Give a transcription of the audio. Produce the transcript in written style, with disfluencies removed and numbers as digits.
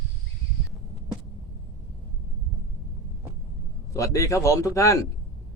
สวัสดีครับผมทุกท่าน